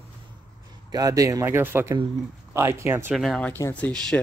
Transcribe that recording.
God damn, I got fucking eye cancer now. I can't see shit.